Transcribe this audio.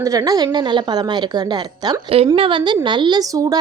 வந்துட்டோம்னா எண்ணெய் நல்ல பதமாக இருக்குன்னு அர்த்தம். எண்ணெய் வந்து நல்ல சூடாக